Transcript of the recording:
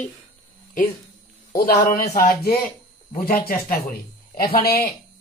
এই উদাহরণের সাহায্যে বোঝার চেষ্টা করি। এখানে।